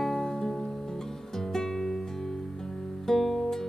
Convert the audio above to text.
(no speech)